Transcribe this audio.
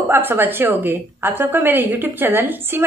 आप सब अच्छे होंगे। आप सबका मेरे YouTube channel सीमा।